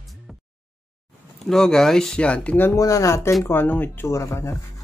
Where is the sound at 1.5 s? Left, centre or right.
Centre.